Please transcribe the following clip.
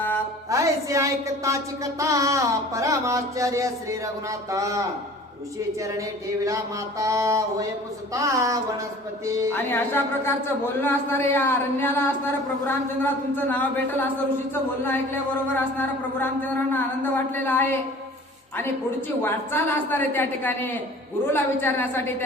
ऐसे ऐकता चिकता परमाश्चर्य श्री रघुनाथा, ऋषी चरणे ठेविला माता होय पुसता वनस्पती. आणि अशा प्रकारचं बोलणं असणारे या अरण्याला असणारं प्रभू रामचंद्रा तुमचं नाव भेटल असं ऋषीचं बोलणं ऐकल्याबरोबर असणारं प्रभू रामचंद्रांना आनंद वाटलेला आहे. आणि पुढची वाटचाल असणारे त्या ठिकाणी गुरुला विचारण्यासाठी.